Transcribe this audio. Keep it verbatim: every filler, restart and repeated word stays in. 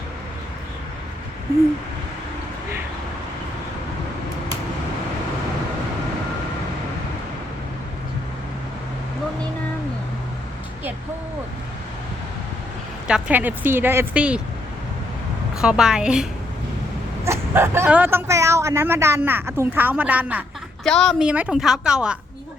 นู่นนี่นั่น ขี้เกียจพูด จับแทน FC ด้วย FC ขอใบ เออ ต้องไปเอาอันนั้นมาดันน่ะเอาถุงเท้ามาดันน่ะเจ้าอ้อมีไหมถุงเท้าเก่าอ่ะ